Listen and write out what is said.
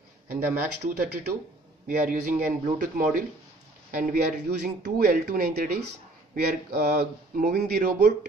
And the MAX232, we are using an Bluetooth module, and we are using two L293Ds. We are moving the robot.